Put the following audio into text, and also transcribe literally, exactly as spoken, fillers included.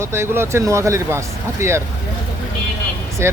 তো এগুলো হচ্ছে নোয়াখালীর বাস, হাতিয়ার।